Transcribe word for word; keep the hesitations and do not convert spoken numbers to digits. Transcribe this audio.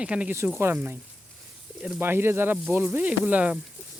এখানে কিছু করার নাই। এর বাইরে যারা বলবে এগুলা।